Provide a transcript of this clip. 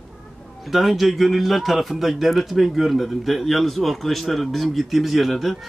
Daha önce gönüllüler tarafında devleti ben görmedim. Yalnız o arkadaşlar bizim gittiğimiz yerlerde.